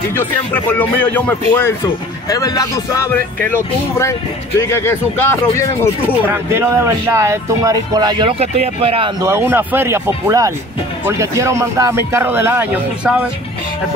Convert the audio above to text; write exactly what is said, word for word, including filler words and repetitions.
Y yo siempre por lo mío yo me esfuerzo. Es verdad, tú sabes que en octubre, dije que su carro viene en octubre. Tranquilo, de verdad, esto es un aricola. Yo lo que estoy esperando es una feria popular, porque quiero mandar mi carro del año, tú sabes.